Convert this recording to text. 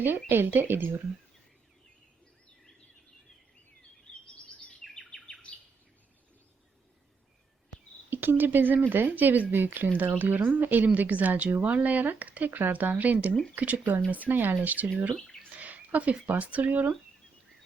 Elde ediyorum. İkinci bezemi de ceviz büyüklüğünde alıyorum ve elimde güzelce yuvarlayarak tekrardan rendemin küçük bölmesine yerleştiriyorum. Hafif bastırıyorum.